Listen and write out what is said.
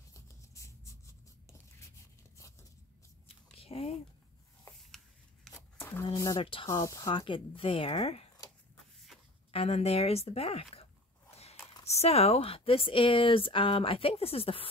Okay. And then another tall pocket there. And then there is the back. So this is, I think this is the